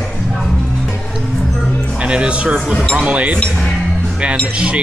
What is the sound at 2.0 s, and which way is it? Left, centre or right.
Speech, right.